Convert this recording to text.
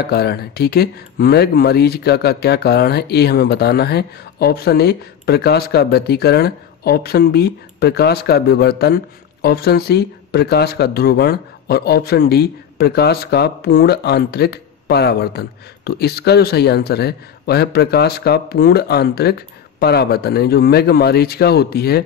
कारण है? ठीक है, मृग मरीचिका का क्या कारण है ये हमें बताना है। ऑप्शन ए प्रकाश का व्यतिकरण, ऑप्शन बी प्रकाश का विवर्तन, ऑप्शन सी प्रकाश का ध्रुवण और ऑप्शन डी प्रकाश का पूर्ण आंतरिक परावर्तन। तो इसका जो सही आंसर है वह है प्रकाश का पूर्ण आंतरिक परावर्तन है। जो मृग मरीचिका होती है।